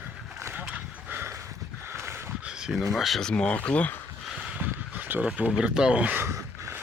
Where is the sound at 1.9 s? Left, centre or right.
Right.